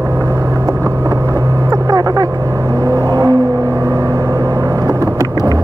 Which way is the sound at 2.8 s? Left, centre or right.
Right.